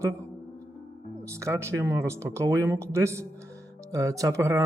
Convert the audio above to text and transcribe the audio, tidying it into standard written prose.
Скачуємо, розпаковуємо кудись. Ця програма.